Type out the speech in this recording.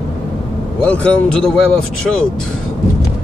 Welcome to the web of truth.